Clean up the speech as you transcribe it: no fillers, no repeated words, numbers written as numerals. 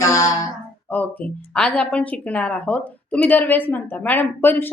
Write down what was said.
Okay, आज आपण शिकणार आहोत. तुम्ही दरवेळेस म्हणता, मॅडम परीक्षा.